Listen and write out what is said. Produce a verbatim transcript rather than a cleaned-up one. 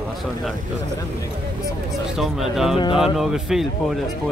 Og sådan der. Forstår man, at der, der er noget fel på det, på.